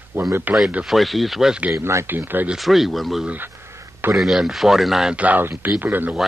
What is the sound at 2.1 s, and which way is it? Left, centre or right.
Speech, right.